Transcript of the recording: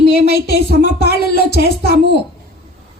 మేమైతే సమపాళల్లో చేస్తాము.